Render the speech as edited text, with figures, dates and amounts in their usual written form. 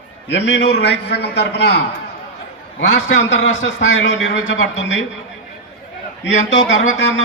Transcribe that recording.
ఎమ్మిగనూరు రైతు సంఘం తరఫున రాష్ట్ర అంతర్రాష్ట్ర స్థాయిలో నిర్వహించబడుతుంది. ఇది ఎంతో గర్వకారణం.